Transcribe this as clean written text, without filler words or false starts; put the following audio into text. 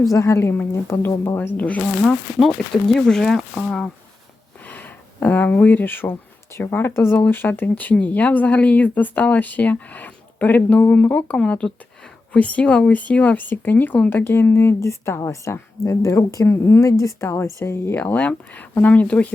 Взагалі мені подобалась дуже вона. Ну, і тоді вже вирішу, чи варто залишати, чи ні. Я взагалі її достала ще перед Новим роком. Вона тут висіла, висіла всі канікули, так я й не дісталася. Руки не дісталися її, але вона мені трохи.